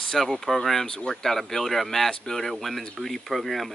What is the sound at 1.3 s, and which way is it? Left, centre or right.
Speech, centre.